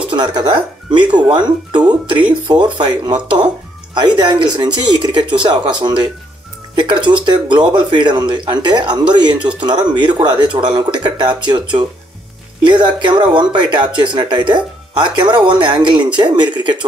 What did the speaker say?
చూస్తున్నారు కదా, మీకు 1 2 3 4 5 మొత్తం 5 యాంగిల్స్ నుంచి ఈ క్రికెట్ చూసే అవకాశం ఉంది. ఇక్కడ చూస్తే గ్లోబల్ ఫీడ్ అని ఉంది, అంటే అందరూ ఏం చూస్తున్నారో మీరు కూడా అదే చూడాలనుకుంటే ఇక్కడ ట్యాప్ చేయొచ్చు. లేదా కెమెరా 1 పై ట్యాప్ చేసినట్టయితే ఆ కెమెరా 1 యాంగిల్ నుంచే మీరు క్రికెట్.